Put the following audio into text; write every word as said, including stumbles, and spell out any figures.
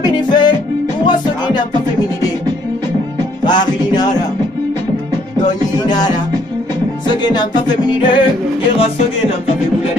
Mini fe, waso nan fa feminide. Faxilinara, donyinara, soge nan fa feminide, yega soge nan fa.